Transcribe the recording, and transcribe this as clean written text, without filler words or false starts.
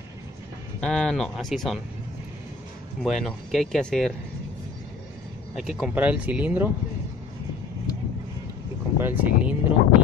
Ah, no, así son. Bueno, ¿qué hay que hacer? Hay que comprar el cilindro. Hay que comprar el cilindro.